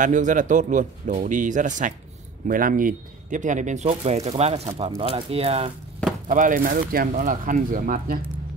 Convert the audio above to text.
Nước rất là tốt luôn, đổ đi rất là sạch, 15.000. Tiếp theo thì bên shop về cho các bác cái sản phẩm đó là cái các bác lên mã giúp cho em đó là khăn rửa mặt nhé.